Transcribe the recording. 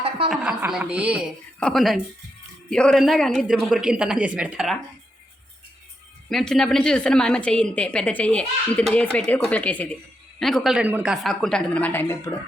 పాతకాలం మనుషులండి. అవునండి, ఎవరన్నా కానీ ఇద్దరు ముగ్గురికి ఇంత అన్నం చేసి పెడతారా? మేము చిన్నప్పటి నుంచి చూస్తున్న మా అమ్మ చెయ్యి ఇంతే పెద్ద చెయ్యి, ఇంత ఇంత చేసి పెట్టేది, కుక్కలకి వేసేది. కానీ కుక్కలు రెండు మూడు కాస్త సాక్కుంటా ఉంటుంది అనమాట ఆమె ఎప్పుడు.